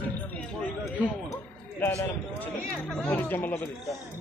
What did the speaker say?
لا لا لا، ما تاخدش. خد الجنب الله بدك.